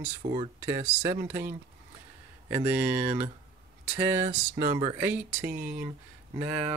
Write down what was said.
For test 17. And then test number 18 now.